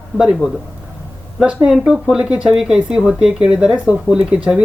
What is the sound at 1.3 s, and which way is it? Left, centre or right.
Speech, centre.